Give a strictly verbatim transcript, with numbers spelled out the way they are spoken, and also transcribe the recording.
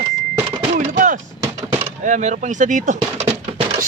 Uy, labas! Ayan, meron pang isa dito.